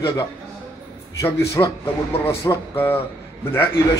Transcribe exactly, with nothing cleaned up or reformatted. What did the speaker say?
هذا jamais سرق، أول مرة سرق من عائلة.